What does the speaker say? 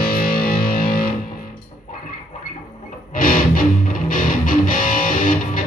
(no speech)